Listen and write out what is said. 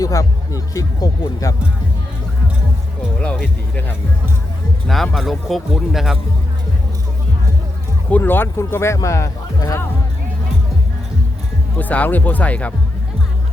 อยู่ครับ นี่คิกโคกบุญครับ โอ้เราเห็นดีนะครับ น้ำอารมณ์โคกบุญนะครับ คุณร้อนคุณก็แวะมานะครับ ผู้สาวเรียนโพไซครับ